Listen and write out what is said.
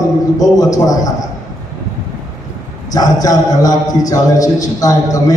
બહુ અથોડા ખાધા. 4-4 કલાકથી ચાલે છે, છતાંય તમે.